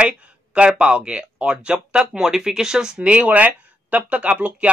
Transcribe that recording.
कर पाओगे। और जब तक मॉडिफिकेशंस नहीं हो रहा है तब तक आप लोग क्या